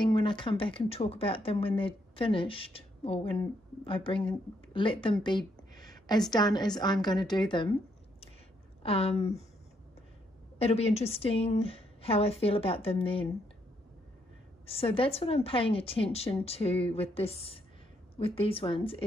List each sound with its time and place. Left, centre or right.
0.0 s speech: centre
5.4 s a sound: centre
6.2 s speech: centre
8.8 s speech: centre
10.6 s speech: centre
14.7 s speech: centre